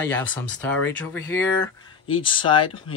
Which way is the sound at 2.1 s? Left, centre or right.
Centre.